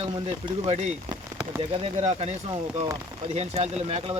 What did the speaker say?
ముందే పిడుగుపడి దగ్గర దగ్గర కనీసం ఒక 15 శాలతల మేకల.